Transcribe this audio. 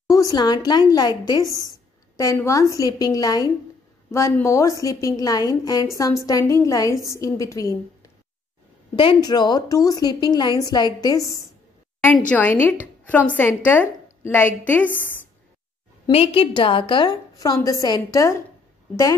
Two slant line like this, then one sleeping line, one more sleeping line and some standing lines in between. Then draw two sleeping lines like this and join it from center like this. Make it darker from the center, then